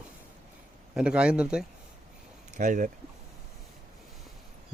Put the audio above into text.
അതിന്റെ കായം നിർത്തേ. കായത്.